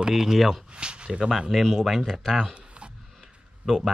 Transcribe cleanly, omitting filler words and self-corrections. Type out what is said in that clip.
Đi nhiều thì các bạn nên mua bánh thể thao. Độ bám.